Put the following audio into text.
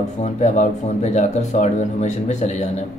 Phone पे। About phone पे जाकर सॉफ्टवेयर इन्फॉर्मेशन पे चले जाना है।